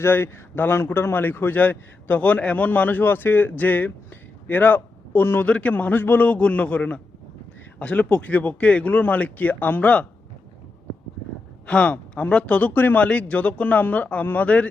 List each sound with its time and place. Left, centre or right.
0.0 s a man's voice: left
5.5 s speech: centre
11.6 s a man's voice: centre